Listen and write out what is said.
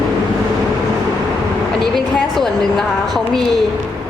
อันนี้เป็นแค่ส่วนหนึ่งนะคะ เขามี